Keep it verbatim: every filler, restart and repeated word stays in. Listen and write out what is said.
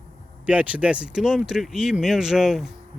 п'ять чи десять кілометрів, і ми вже.